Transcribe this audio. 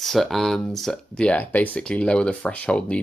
And yeah, basically lower the threshold needed.